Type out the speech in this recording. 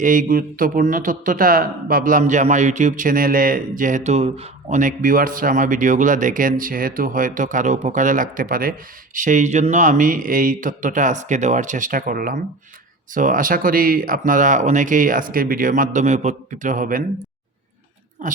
এই গুরুত্বপূর্ণ তথ্যটা ভাবলাম যে আমার ইউটিউব চ্যানেলে যেহেতু অনেক ভিউয়ার্সরা আমার ভিডিওগুলো দেখেন, সেহেতু হয়তো কারো উপকারে লাগতে পারে, সেই জন্য আমি এই তথ্যটা আজকে দেওয়ার চেষ্টা করলাম। সো আশা করি আপনারা অনেকেই আজকের ভিডিওর মাধ্যমে উপকৃত হবেন।